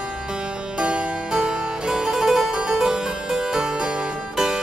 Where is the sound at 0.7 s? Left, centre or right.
Right.